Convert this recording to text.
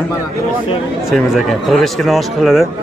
Semiz ekan. 45 kilodan oshiq qiladi.